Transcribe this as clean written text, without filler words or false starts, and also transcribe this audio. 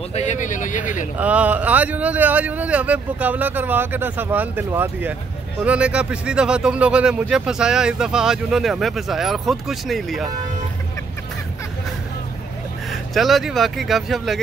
बोलता ये भी ले लो, ये भी ले लो। आज उन्होंने हमें मुकाबला करवा के ना सामान दिलवा दिया है। उन्होंने कहा पिछली दफ़ा तुम लोगों ने मुझे फंसाया, इस दफ़ा आज उन्होंने हमें फंसाया और ख़ुद कुछ नहीं लिया। चलो जी, बाकी गपशप लगे।